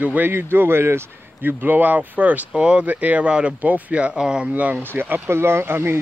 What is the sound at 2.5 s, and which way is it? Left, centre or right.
Speech, centre.